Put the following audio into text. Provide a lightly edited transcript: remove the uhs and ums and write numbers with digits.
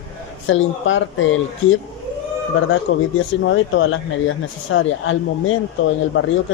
Se le imparte el kit, ¿verdad?, COVID-19 y todas las medidas necesarias. Al momento, en el barrido que